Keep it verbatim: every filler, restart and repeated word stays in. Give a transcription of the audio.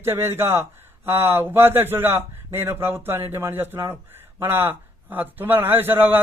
వేదిక ఉపాధ్యక్షుడిగా నేను ప్రభుత్వాన్ని డిమాండ్ చేస్తున్నాను. మన తుమ్మల నాగేశ్వరరావు గారు.